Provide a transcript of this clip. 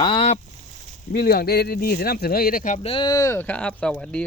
ครับ มีเรื่องดีๆ สินำเสนออีกนะครับเด้อครับ สวัสดี